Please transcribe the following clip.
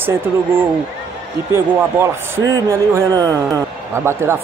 Centro do gol. E pegou a bola firme ali o Renan. Vai bater a